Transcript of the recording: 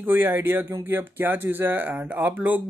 कोई आइडिया क्योंकि अब क्या चीज़ है। एंड आप लोग।